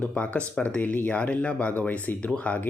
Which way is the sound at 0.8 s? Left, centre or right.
Left.